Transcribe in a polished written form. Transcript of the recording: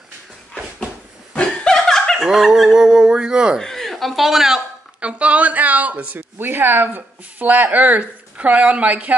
Whoa, whoa, whoa, whoa, where are you going? I'm falling out. I'm falling out. Let's see. We have Flat Earth, Cry on My Couch.